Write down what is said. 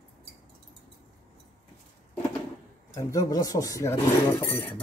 غنبداو ب la sauce اللي غادي نديروها فوق اللحم.